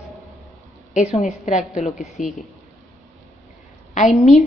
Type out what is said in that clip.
Es un extracto lo que sigue. Hay mil.